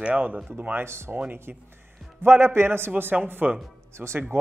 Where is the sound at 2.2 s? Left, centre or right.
Right.